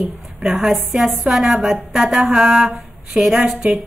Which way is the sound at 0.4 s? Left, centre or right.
Centre.